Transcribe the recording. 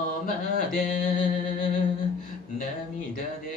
まで涙で。